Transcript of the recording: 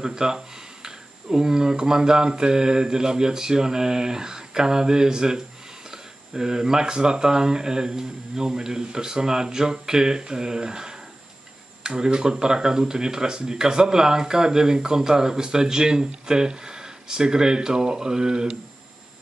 Un comandante dell'aviazione canadese, Max Vatan è il nome del personaggio, che arriva col paracadute nei pressi di Casablanca e deve incontrare questo agente segreto.